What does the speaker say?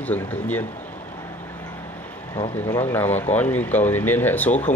Rừng tự nhiên. Đó, thì các bác nào mà có nhu cầu thì liên hệ số.